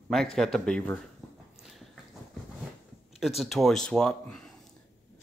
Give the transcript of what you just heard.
Max got the beaver. It's a toy swap.